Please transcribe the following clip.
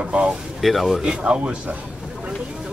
About 8 hours. 8 hours.